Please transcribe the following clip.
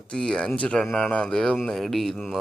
5 റണ്ണാണ് അദ്ദേഹം നേടിയിരുന്നത്.